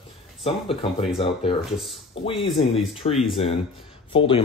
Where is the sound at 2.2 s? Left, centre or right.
Centre.